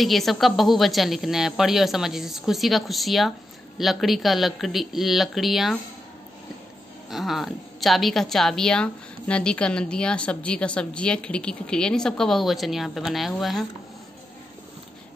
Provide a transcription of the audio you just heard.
देखिए सबका बहुवचन लिखना है, पढ़िए और समझिए। खुशी का खुशियाँ, लकड़ी का लकड़ी लकड़ियाँ, हाँ, चाबी का चाबियाँ, नदी का नदियाँ, सब्जी का सब्जियाँ, खिड़की का खिड़कियाँ, यानी सबका बहुवचन यहाँ पे बनाया हुआ है।